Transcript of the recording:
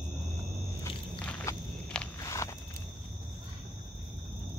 (no speech)